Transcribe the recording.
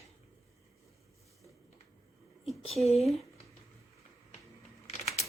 2.